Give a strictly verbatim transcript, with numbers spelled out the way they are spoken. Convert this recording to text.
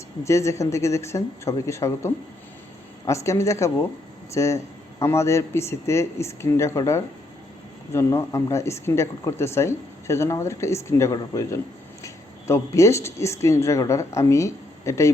যে যেখান থেকে দেখছেন সবাইকে স্বাগতম। আজকে আমি দেখাবো যে আমাদের পিসিতে স্ক্রিন রেকর্ডার জন্য আমরা স্ক্রিন রেকর্ড করতে চাই, সেজন্য আমাদের একটা স্ক্রিন রেকর্ডার প্রয়োজন। তো best screen recorder আমি এটাই।